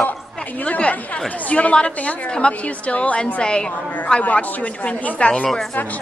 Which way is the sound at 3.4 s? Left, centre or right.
Centre.